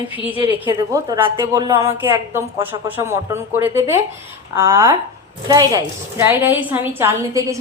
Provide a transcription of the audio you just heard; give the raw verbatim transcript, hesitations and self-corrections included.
ফ্রিজে রেখে দেবো। তো রাতে বললো আমাকে একদম কষা কষা মটন করে দেবে আর fried rice. Fried rice আমি চাল নিতে গেছি।